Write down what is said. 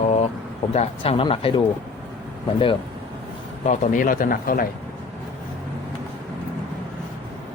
ผมจะชั่งน้ำหนักให้ดู เหมือนเดิม รอกตัวนี้เราจะหนักเท่าไหร่